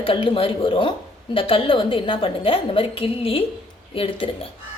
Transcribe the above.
கல் மாதிரி வரும். இந்த கல்லை வந்து என்ன பண்ணுங்கள், இந்த மாதிரி கிள்ளி எடுத்துடுங்க.